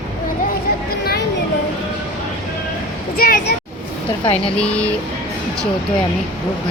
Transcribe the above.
माझ्या ह्याच्यात तर नाही लिहिलं, तुझ्या ह्याच्यात. तर फायनली जेवतोय आम्ही. भूक.